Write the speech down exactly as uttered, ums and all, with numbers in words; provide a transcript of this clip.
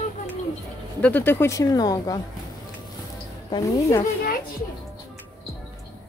Да тут их очень много. Каминов. Горячие?